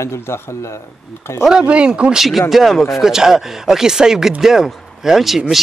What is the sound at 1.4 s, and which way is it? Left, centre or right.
Speech, centre.